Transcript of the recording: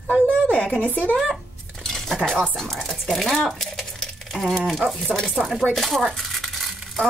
Hello there, can you see that? Okay, awesome. All right, let's get him out. And, oh, he's already starting to break apart.